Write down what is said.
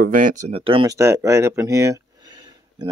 Vents and the thermostat right up in here. And